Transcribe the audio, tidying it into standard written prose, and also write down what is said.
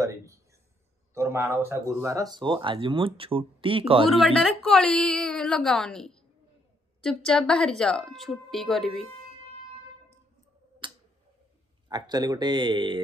କରିବି। ତୋର ମାଣବସା ଗୁରୁବାର, ସୋ ଆଜି ମୁଁ ଛୁଟି କରିବି। ଗୁରୁବାରଟାରେ କଳି ଲଗାଅନି, ଚୁପଚାପ ବାହାରି ଯାଅ। ଛୁଟି କରିବି। ଆକ୍ଚୁଆଲି ଗୋଟେ।